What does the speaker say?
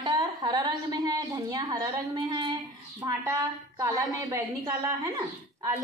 टमाटर हरा रंग में है, धनिया हरा रंग में है, भाटा काला में, बैगनी काला है ना, आलू।